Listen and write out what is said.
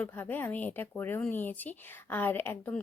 ভাবে আমি এটা করেও নিয়েছি আর একদম।